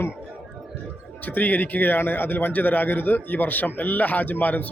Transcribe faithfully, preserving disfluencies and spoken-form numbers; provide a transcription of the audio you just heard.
ചിത്രീകരിക്കുകയാണ്. അതിൽ വഞ്ചിതരാകരുത്. ഈ വർഷം എല്ലാ ഹാജിമാരും.